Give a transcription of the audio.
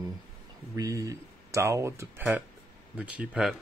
We dial the keypad.